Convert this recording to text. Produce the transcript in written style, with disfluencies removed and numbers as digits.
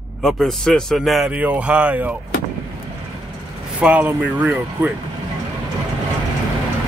Up in Cincinnati, Ohio. Follow me real quick.